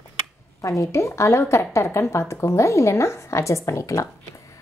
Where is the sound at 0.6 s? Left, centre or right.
Left.